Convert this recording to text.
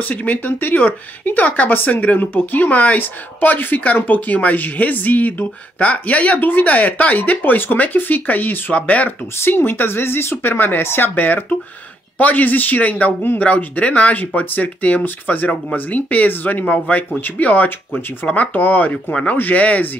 Procedimento anterior. Então acaba sangrando um pouquinho mais, pode ficar um pouquinho mais de resíduo, tá? E aí a dúvida é, tá, e depois, como é que fica isso? Aberto? Sim, muitas vezes isso permanece aberto. Pode existir ainda algum grau de drenagem, pode ser que tenhamos que fazer algumas limpezas, o animal vai com antibiótico, com anti-inflamatório, com analgésico.